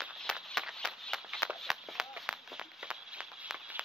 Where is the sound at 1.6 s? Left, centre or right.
Centre.